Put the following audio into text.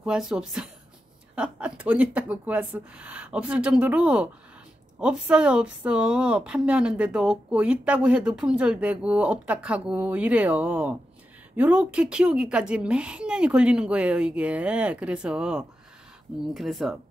구할 수 없어요. 돈 있다고 구할 수 없을 정도로 없어요. 없어. 판매하는 데도 없고 있다고 해도 품절되고 없닥하고 이래요. 요렇게 키우기까지 몇 년이 걸리는 거예요, 이게. 그래서.